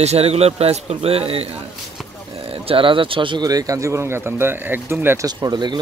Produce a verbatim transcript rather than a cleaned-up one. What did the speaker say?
এই শাড়িগুলোর প্রাইস পড়বে চার হাজার ছশো করে। এই কাঞ্চিপুরম কাতানটা একদম লেটেস্ট মডেল এগুলো।